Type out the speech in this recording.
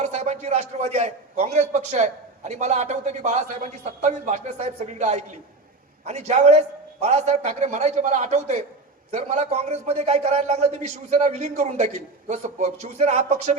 साहेबांची राष्ट्रवादी आहे, काँग्रेस पक्ष आहे. आणि मला आठवतं, मी बाळासाहेबांची 27 भाषणं साहेब सगळीकडे ऐकली. आणि ज्यावेळेस बाळासाहेब ठाकरे म्हणायचे, मला आठवते, जर मला काँग्रेसमध्ये काय करायला लागलं तर मी शिवसेना विलीन करून टाकीन किंवा शिवसेना हा पक्ष.